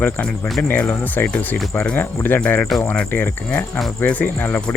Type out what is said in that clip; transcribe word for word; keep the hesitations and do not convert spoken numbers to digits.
Connect பண்ணிட்டு நேரில் வந்து சைட்டு விசிட் பாருங்கள். முடிஞ்சால் டைரெக்டாக ஓனர்ட்டே இருக்குங்க. நம்ம பேசி நல்லபடி.